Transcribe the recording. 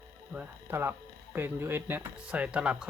ตลับเป็น US เนี่ยใส่ตลับ